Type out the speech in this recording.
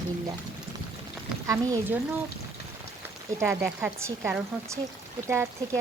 আমি এজন্য এটা দেখাচ্ছি, কারণ হচ্ছে এটা থেকে।